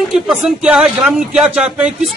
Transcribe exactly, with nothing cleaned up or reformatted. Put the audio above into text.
की पसंद क्या है, ग्रामीण क्या चाहते हैं, किस।